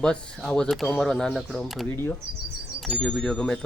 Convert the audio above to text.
બસ આવો જ હતો અમારો નાનકડો અમથો વિડીયો. ગમે તો.